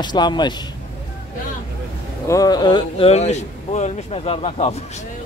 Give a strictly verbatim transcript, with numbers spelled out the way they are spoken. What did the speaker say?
Yaşlanmış. O ö- ölmüş, bu ölmüş mezardan kalmış.